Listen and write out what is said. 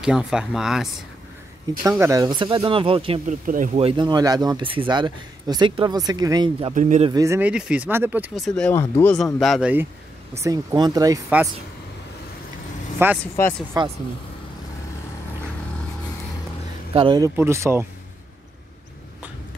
Aqui é uma farmácia. Então, galera, você vai dando uma voltinha pela rua aí, dando uma olhada, uma pesquisada. Eu sei que pra você que vem a primeira vez é meio difícil, mas depois que você der umas duas andadas aí, você encontra aí fácil. Fácil, fácil, fácil, né? Cara, olha o pôr do sol.